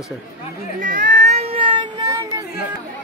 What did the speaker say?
Sir.